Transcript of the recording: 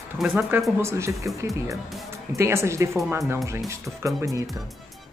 Tô começando a ficar com o rosto do jeito que eu queria. Não tem essa de deformar não, gente. Tô ficando bonita.